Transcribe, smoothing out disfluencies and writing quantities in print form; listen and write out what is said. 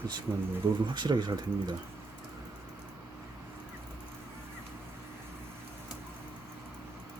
그렇지만 뭐 롤은 확실하게 잘 됩니다.